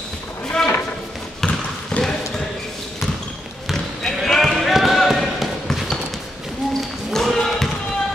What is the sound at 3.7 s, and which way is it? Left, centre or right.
Basketball bounce, centre.